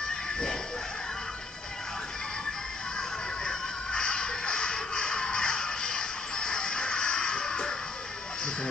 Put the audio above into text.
Bisa.